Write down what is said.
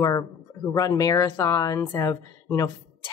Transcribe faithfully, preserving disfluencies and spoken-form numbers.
are who run marathons, have, you know,